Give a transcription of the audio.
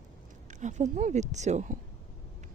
А воно від цього.